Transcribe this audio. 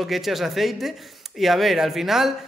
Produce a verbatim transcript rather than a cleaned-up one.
Que echas aceite. Y a ver, al final.